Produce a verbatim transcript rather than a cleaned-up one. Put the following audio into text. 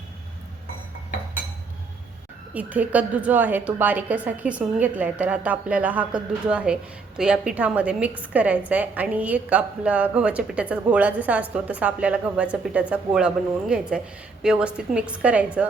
इथे कद्दू जो आहे तो बारीक असा खिसून घेतला आहे. तर आता आपल्याला हा कद्दू जो आहे तो या पिठामध्ये मिक्स करायचा आहे आणि एक आपला गव्हाच्या पिठाचा गोळा जसा असतो तसा आपल्याला गव्हाच्या पिठाचा गोळा बनवून घ्यायचा आहे. व्यवस्थित मिक्स करायचं.